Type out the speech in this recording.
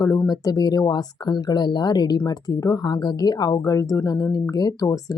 ಮತ್ತು ಬೇರೆ ವಾಸ್ಕಲ್ಗಳೆಲ್ಲ ರೆಡಿ ಮಾಡ್ತಿದ್ರು. ಹಾಗಾಗಿ ಅವುಗಳದ್ದು ನಾನು ನಿಮಗೆ ತೋರಿಸಿಲ್ಲ.